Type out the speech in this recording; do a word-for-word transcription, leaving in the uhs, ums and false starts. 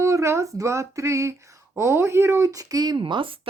Раз, два, три. Огірочки.